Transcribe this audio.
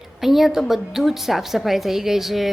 અહીંયા તો બધું જ સાફ સફાઈ થઈ ગઈ છે.